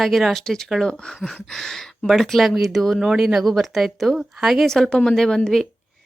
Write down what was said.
ಆಗಿರೋ ಆಸ್ಟ್ರಿಚ್ಗಳು ಬಡಕ್ಲಾಗಿದ್ದು ನೋಡಿ ನಗು ಬರ್ತಾಯಿತ್ತು. ಹಾಗೆ ಸ್ವಲ್ಪ ಮುಂದೆ ಬಂದ್ವಿ.